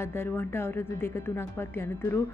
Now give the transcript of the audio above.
දරුවන්ට අවුරුදු දෙක තුනක්වත් යනතුරු.